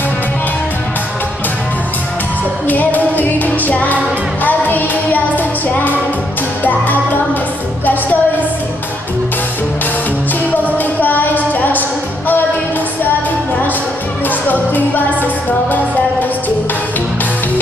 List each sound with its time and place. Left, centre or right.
2.7 s music: left
10.6 s music: left